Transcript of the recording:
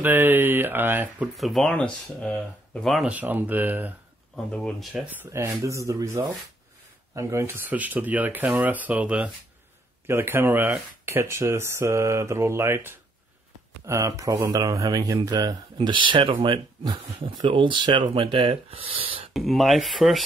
Today I put the varnish on the wooden chest, and this is the result. I'm going to switch to the other camera so the other camera catches the low light problem that I'm having in the shed of my the old shed of my dad. My first